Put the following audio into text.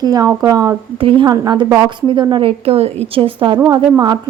ఒక 300 అదే బాక్స్ మీద ఉన్న రేట్కే ఇచ్చేస్తారు. అదే మార్ట్లో.